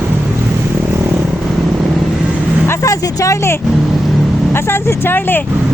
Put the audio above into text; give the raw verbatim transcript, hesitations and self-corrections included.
Asan si Charlie? Asan si Charlie?